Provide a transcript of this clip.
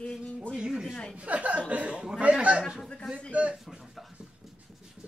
芸人チーム勝てないと。そうですよ。なかなか恥ずかしい。絶対。